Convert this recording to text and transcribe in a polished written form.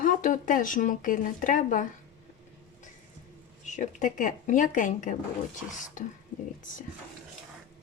Багато теж муки не треба, щоб таке м'якеньке було тісто. Дивіться.